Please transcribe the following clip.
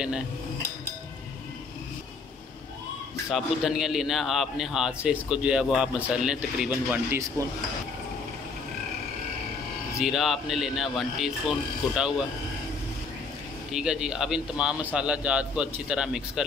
लेना है। साबुत धनिया लेना है आपने, हाथ से इसको जो है वो आप मसल लें, तकरीबन 1 टीस्पून। ज़ीरा आपने लेना है 1 टीस्पून कुटा हुआ, ठीक है जी। अब इन तमाम मसाला जात को अच्छी तरह मिक्स कर।